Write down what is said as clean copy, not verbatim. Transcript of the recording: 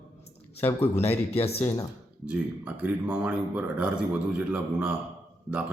સાહેબ, કોઈ ગુનાહિત ઇતિહાસ છે એના? જી, આ કિરીટ માવાણી ઉપર 18થી વધુ જેટલા ગુના દાખલ.